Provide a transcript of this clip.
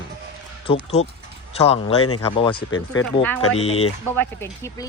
ทุกๆช่องเลยนะครับบ่ว่าสิเป็น Facebook ก็ดี บ่ว่าจะเป็นคลิป